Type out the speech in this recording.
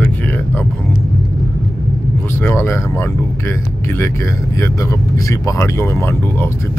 देखिए अब हम घुसने वाले हैं मांडू के किले के। ये देखो इसी पहाड़ियों में मांडू अवस्थित।